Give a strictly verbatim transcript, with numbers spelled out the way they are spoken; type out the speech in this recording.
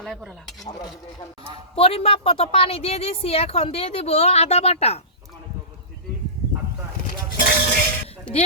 পরিমাপ মতো পানি দিয়ে দিছি, এখন দিয়ে দিব আদা বাটা। দিয়ে।